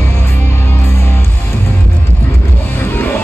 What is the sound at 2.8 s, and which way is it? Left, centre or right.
Music, left.